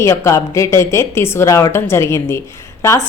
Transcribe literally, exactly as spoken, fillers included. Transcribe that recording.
ఈ యొక్క అప్డేట్ అయితే తీసుకురావటం జరిగింది. రాష్ట్ర.